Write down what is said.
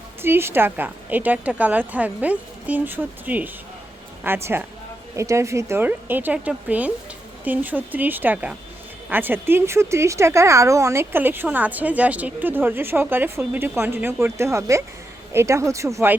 30 টাকা। এটা একটা কালার থাকবে, 330। আচ্ছা, এটার ভিতর এটা একটা প্রিন্ট, 330 টাকা। আচ্ছা, 330 টাকার আরও অনেক কালেকশন আছে, জাস্ট একটু ধৈর্য সহকারে full video continue করতে হবে। এটা হচ্ছে হোয়াইট।